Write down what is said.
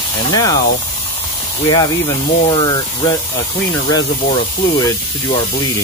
And now we have even more, a cleaner reservoir of fluid to do our bleeding.